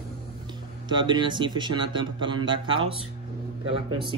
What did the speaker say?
Tô abrindo assim, fechando a tampa pra ela não dar cálcio, pra ela conseguir.